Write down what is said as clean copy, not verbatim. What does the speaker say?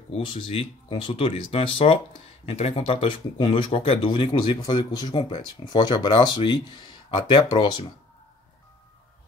Cursos e consultorias. Então é só entrar em contato conosco qualquer dúvida, inclusive para fazer cursos completos. Um forte abraço e até a próxima.